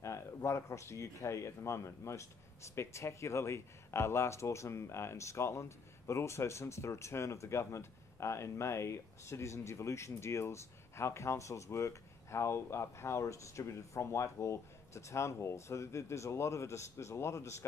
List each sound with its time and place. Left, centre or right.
0.0 s speech: left